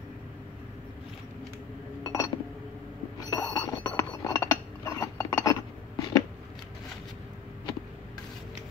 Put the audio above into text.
(no speech)